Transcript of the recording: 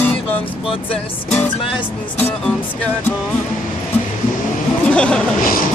Sanierungsprozess geht's meistens nur ums Geld und.